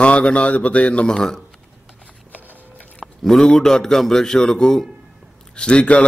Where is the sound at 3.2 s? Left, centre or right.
Centre.